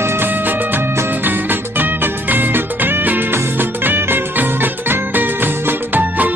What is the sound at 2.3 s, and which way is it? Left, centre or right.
Music, right.